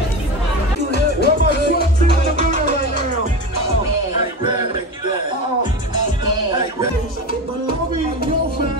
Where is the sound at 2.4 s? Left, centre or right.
Right.